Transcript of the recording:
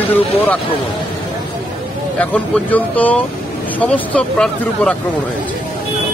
উপর আক্রমণ, এখন পর্যন্ত সমস্ত প্রার্থীর উপর আক্রমণ হয়েছে।